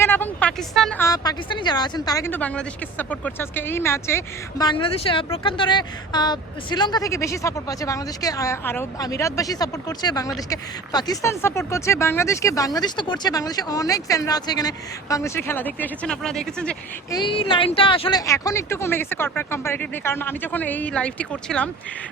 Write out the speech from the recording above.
এবং পাকিস্তানি যারা আছেন তারা কিন্তু বাংলাদেশকে সাপোর্ট করছে। আজকে এই ম্যাচে বাংলাদেশ প্রক্ষান্তরে শ্রীলঙ্কা থেকে বেশি সাপোর্ট পাচ্ছে। বাংলাদেশকে আরব আমিরাতবাসী সাপোর্ট করছে, বাংলাদেশকে পাকিস্তান সাপোর্ট করছে, বাংলাদেশকে বাংলাদেশ তো করছে। বাংলাদেশে অনেক ফ্যানরা আছে এখানে বাংলাদেশের খেলা দেখতে এসেছেন। আপনারা দেখেছেন যে এই লাইনটা আসলে এখন একটু কমে গেছে কম্পারেটিভলি, কারণ আমি যখন এই লাইভটি করছিলাম।